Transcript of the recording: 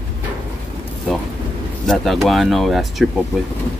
So that I go on now, we strip up with.